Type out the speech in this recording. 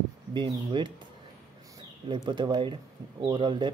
Beam width లేకపోతే wide, overall depth.